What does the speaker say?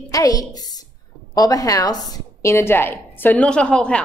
Eighths of a house in a day. So not a whole house.